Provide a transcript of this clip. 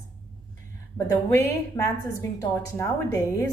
But the way maths is being taught nowadays,